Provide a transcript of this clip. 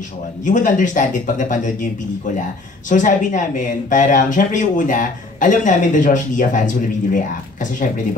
You would understand it pag napanood niyo yung pelikula. So sabi namin, parang, syempre yung una, alam namin the JoshLia fans will really react. Kasi syempre, di ba,